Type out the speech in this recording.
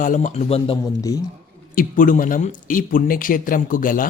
కాలం అనుబంధం ఉంది. ఇప్పుడు మనం ఈ పుణ్యక్షేత్రంకు గల